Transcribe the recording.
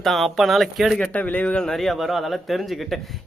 தான் அப்பனால கேடு கெட்ட விளைவுகள் நிறைய வரும். அதெல்லாம் தெரிஞ்சுக்கிட்டு.